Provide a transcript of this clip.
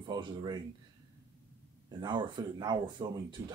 Fellowship of the Ring, and now we're filming 2.